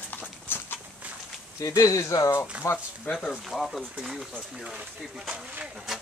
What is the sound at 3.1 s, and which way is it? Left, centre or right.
Speech, centre.